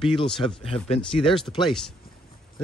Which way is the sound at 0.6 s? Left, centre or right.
Centre.